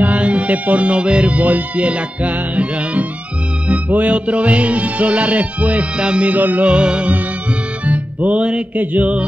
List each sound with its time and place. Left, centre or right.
0.0 s music: right
5.9 s music: right
6.2 s music: right
6.6 s music: right